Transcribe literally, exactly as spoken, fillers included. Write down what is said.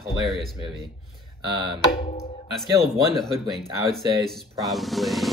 Hilarious movie. Um, on a scale of one to Hoodwinked, I would say this is probably